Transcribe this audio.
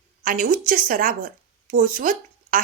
आणि उच्च स्तरावर पोहोचवत.